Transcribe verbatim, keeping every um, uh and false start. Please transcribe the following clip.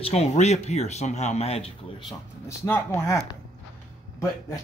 It's gonna reappear somehow magically or something. It's not gonna happen. But that's